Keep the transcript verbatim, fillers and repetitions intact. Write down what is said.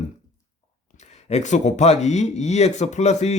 x 곱하기 이 엑스 플러스.